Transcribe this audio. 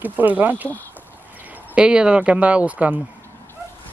Aquí por el rancho. Ella era la que andaba buscando.